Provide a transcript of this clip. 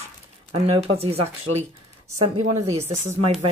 And nobody's actually sent me one of these. This is my